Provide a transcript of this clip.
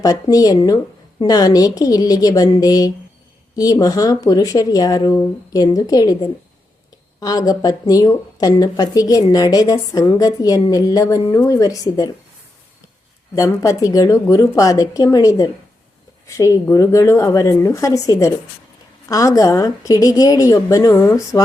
ಪತ್ನಿಯನ್ನು, ನಾನೇಕೆ ಇಲ್ಲಿಗೆ ಬಂದೆ? ಈ ಮಹಾಪುರುಷರ್ಯಾರು ಎಂದು ಕೇಳಿದನು. ಆಗ ಪತ್ನಿಯು ತನ್ನ ಪತಿಗೆ ನಡೆದ ಸಂಗತಿಯನ್ನೆಲ್ಲವನ್ನೂ ವಿವರಿಸಿದರು. ದಂಪತಿಗಳು ಗುರುಪಾದಕ್ಕೆ ಮಣಿದರು. ಶ್ರೀ ಗುರುಗಳು ಅವರನ್ನು ಹರಸಿದರು. ಆಗ ಕಿಡಿಗೇಡಿಯೊಬ್ಬನು.